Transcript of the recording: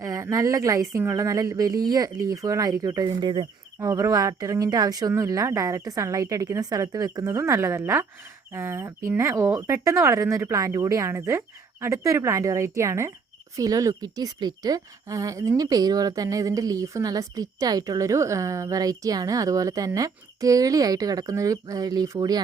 നല്ല ഗ്ലൈസിംഗ് ഉള്ള നല്ല വലിയ ലീഫുകളായിരിക്കും കേട്ടോ ഇതിന്റേത്. ഓവർ വാട്ടറിങ്ങിന്റെ ആവശ്യമൊന്നുമില്ല. ഡയറക്റ്റ് സൺലൈറ്റ് അടിക്കുന്ന സ്ഥലത്ത് വെക്കുന്നതും നല്ലതല്ല. പിന്നെ പെട്ടെന്ന് വളരുന്നൊരു പ്ലാന്റ് കൂടിയാണിത്. അടുത്തൊരു പ്ലാന്റ് വെറൈറ്റിയാണ് ഫിലോ ലുക്കിറ്റി സ്പ്ലിറ്റ്. ഇതിന്റെ പേര് പോലെ തന്നെ ഇതിന്റെ ലീഫ് നല്ല സ്പ്ലിറ്റ് ആയിട്ടുള്ളൊരു വെറൈറ്റിയാണ്. അതുപോലെ തന്നെ കേളിയായിട്ട് കിടക്കുന്നൊരു ലീഫ് കൂടിയാണ്.